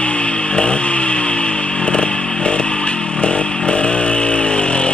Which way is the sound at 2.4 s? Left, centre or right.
Left.